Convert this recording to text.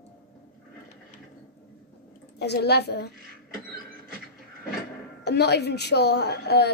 There's a lever. I'm not even sure.